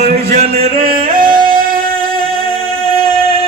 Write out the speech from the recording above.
রে।